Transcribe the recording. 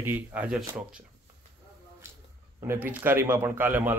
હાજર સ્ટોક છે અને પિચકારીમાં પણ કાલે માલ.